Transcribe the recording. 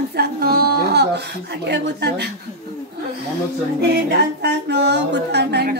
Rangchakno, ake butharnai. Mono chwng Rangchakno butharnai.